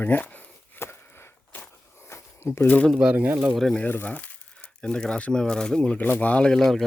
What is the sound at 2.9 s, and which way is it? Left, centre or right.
Speech, centre.